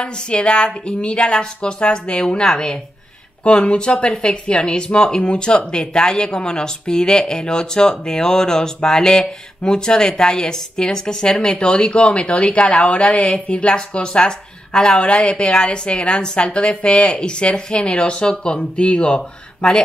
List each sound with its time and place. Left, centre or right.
0.0 s a woman's voice: left